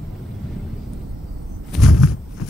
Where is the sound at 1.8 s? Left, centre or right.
Left.